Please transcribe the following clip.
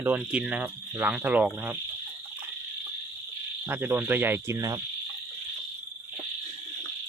โดนกินนะครับ หลังถลอกนะครับ น่าจะโดนตัวใหญ่กินนะครับ